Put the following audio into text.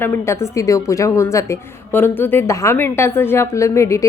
मिनिटातच ती देवपूजा होऊन जाते. परंतु ते 10 मिनिटाचं जे आपलं मेडिटेशन.